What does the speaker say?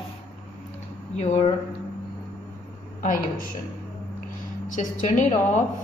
Your iOcean. Just turn it off.